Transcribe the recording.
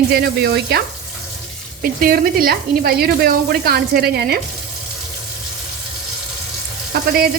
ചെയ്യാൻ ഉപയോഗിക്കാം. പിന്നെ തീർന്നിട്ടില്ല, ഇനി വലിയൊരു ഉപയോഗം കൂടി കാണിച്ചു തരാം ഞാൻ. അപ്പോൾ ഇത്.